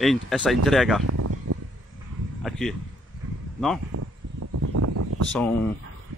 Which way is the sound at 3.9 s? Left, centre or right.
Right.